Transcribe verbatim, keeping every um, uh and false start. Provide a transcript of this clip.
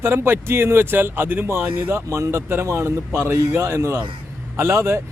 മണ്ടത്തരം പറ്റി എന്ന് വെച്ചാൽ അതിന് മാന്യത മണ്ടത്തരമാണെന്ന് പറയുക എന്നതാണ്. അല്ലാതെ.